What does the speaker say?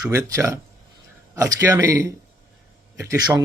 শুভেচ্ছা। আজকে আমি একটি।